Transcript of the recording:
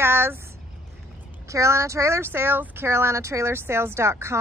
Guys, Carolina Trailer Sales, carolinatrailersales.com.